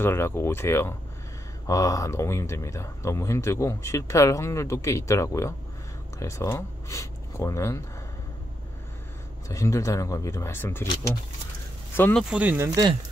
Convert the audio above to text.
달라고 오세요. 아, 너무 힘듭니다. 너무 힘들고 실패할 확률도 꽤 있더라고요. 그래서 그거는 힘들다는 걸 미리 말씀드리고, 썬루프도 있는데.